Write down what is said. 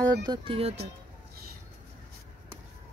Tío.